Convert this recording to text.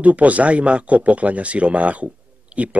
Pozajma ko poklanja siromahu i.